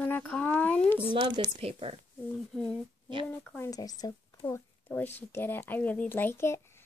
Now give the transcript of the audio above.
Unicorns. Love this paper. Mm-hmm. Yeah. Unicorns are so cool. The way she did it, I really like it.